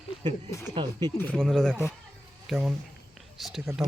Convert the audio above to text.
তো বন্ধুরা দেখো কেমন স্টিকারটা।